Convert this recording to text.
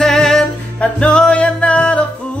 I know you're not a fool.